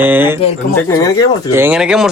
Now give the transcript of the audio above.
എങ്ങനെയൊക്കെ.